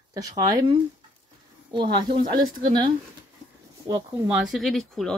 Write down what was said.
Das Schreiben. Oha, hier unten ist alles drin, ne? Oh, guck mal, das sieht richtig cool aus.